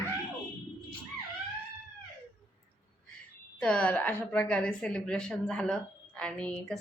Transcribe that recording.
तर अशा प्रकारे सेलिब्रेशन झालं आणि कसं.